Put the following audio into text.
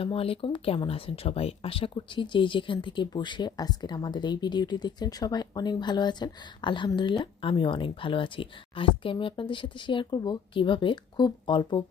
আসসালামু আলাইকুম, কেমন আছেন সবাই? আশা করছি যেই যেখান থেকে বসে আজকের আমাদের এই ভিডিওটি দেখছেন সবাই অনেক ভালো আছেন। আলহামদুলিল্লাহ, আমিও অনেক ভালো আছি। আজকে আমি আপনাদের সাথে শেয়ার করব কিভাবে খুব অল্প